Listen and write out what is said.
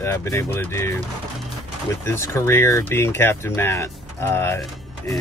I've been able to do with this career of being Captain Matt.